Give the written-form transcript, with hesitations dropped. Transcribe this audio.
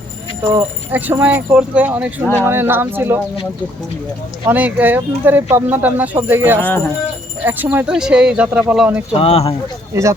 তো এক সময় করতে অনেক সুন্দর মানে নাম ছিল অনেক, আপনাদের এই পাবনা টাবনা সব জায়গায় আসতো। এক সময় তো সেই যাত্রাপালা অনেক চলতো। এই।